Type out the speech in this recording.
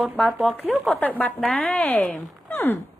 បាល់ពណ៌ខៀវក៏ទៅបាត់ដែរ។